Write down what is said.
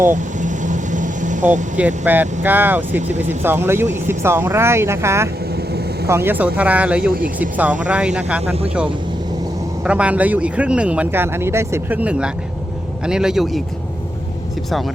6 6 7 8 9 10 11 12เหลืออยู่อีก 12 ไร่นะคะ ของยโสธราเหลืออยู่อีก 12 ไร่นะคะ ท่านผู้ชม ประมาณเหลืออยู่อีกครึ่งหนึ่งเหมือนกัน อันนี้ได้เสร็จครึ่งหนึ่งละ อันนี้เหลืออยู่อีก 12